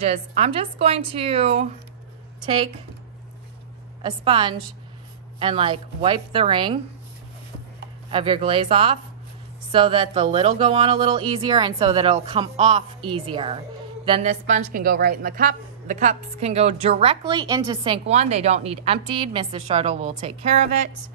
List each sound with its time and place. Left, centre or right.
0.0 s a woman's voice: centre
4.0 s speech: centre
8.1 s a woman's voice: centre